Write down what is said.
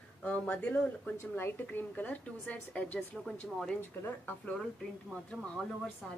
మధ్యలో కొంచెం light cream colour, two sides ఎడ్జెస్లో కొంచెం ఆరెంజ్ కలర్. ఆ ఫ్లోరల్ ప్రింట్ మాత్రం ఆల్ ఓవర్ శారీ.